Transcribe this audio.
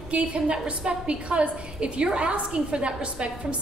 Gave him that respect, because if you're asking for that respect from